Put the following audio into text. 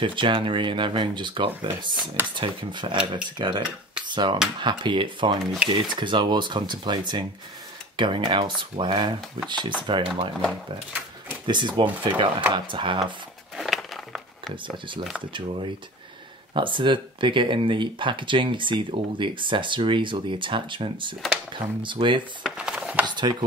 Of January, and I've only just got this. It's taken forever to get it, so I'm happy it finally did, because I was contemplating going elsewhere, which is very unlike me, but this is one figure I had to have because I just love the droid. That's the figure in the packaging. You see all the accessories, all the attachments it comes with. You just take